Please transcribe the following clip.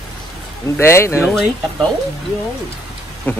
Đế nữa. Vô đi, tập tủ. Vô.